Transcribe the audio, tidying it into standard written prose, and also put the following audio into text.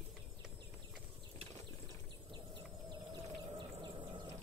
(no speech)